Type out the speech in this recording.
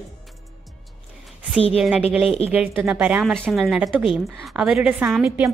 Serial നടികളെ ഇകഴ്ത്തുന്ന പരാമർശങ്ങൾ നടത്തുകയും അവരുടെ സാമീപ്യം.